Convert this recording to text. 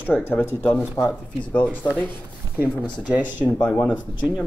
Activity done as part of the feasibility study came from a suggestion by one of the junior